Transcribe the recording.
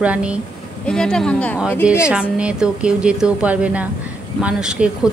প্রাণী, ওদের সামনে তো কেউ যেতেও পারবে না, মানুষকে।